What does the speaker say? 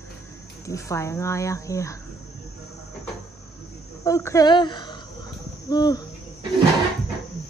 Tihfai a ngai a khi. Okay.